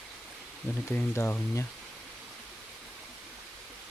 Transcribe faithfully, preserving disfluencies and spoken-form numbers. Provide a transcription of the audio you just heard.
Ganito yung dahon niya.